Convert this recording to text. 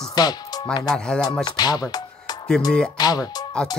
As fuck, might not have that much power. Give me an hour, I'll